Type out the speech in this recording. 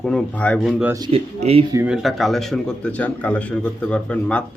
কোনো ভাই বন্ধু আজকে এই ফিমেলটা কালেকশন করতে চান, কালেকশন করতে পারবেন মাত্র।